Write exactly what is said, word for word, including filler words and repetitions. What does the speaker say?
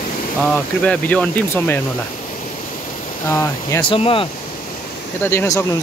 कृपया भिडियो अन्तिमसम्म हेर्नुहोला। यहाँसम्म यता देख्न सक्नुहुन्छ।